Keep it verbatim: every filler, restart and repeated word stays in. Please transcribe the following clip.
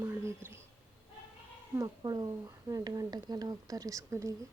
ಮಾಡ್ಬೇಕು ರೀ. ಮಕ್ಕಳು ಎಂಟು ಗಂಟೆಗೆಲ್ಲ ಹೋಗ್ತಾರೆ ಸ್ಕೂಲಿಗೆ.